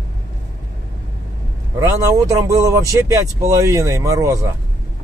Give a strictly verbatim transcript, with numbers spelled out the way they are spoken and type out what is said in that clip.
Рано утром было вообще пять с половиной мороза.